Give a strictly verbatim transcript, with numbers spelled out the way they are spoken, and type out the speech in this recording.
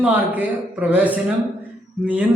Mark പ്രവേശനം. നിയന്ത്രിക്കും.